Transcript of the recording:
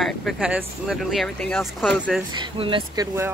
Because literally everything else closes. We missed Goodwill.